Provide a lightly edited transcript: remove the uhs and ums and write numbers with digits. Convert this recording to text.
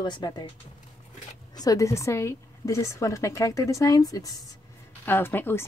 Was better. So this is one of my character designs. It's of my OC.